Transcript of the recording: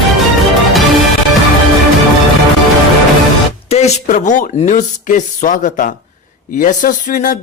ತೇಜ್ ಪ್ರಭು ನ್ಯೂಸ್ಗೆ ಸ್ವಾಗತ. ಯಶಸ್ವಿನ.